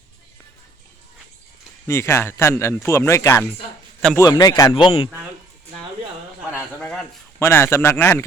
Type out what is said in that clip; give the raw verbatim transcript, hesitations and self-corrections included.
นี่ค่ะ ท่านอันผู้อำนวยการท่านผู้อำนวยการวง นาวนาวเรื่องแล้ว หัวหน้าสำนักงาน หัวหน้าสำนักงาน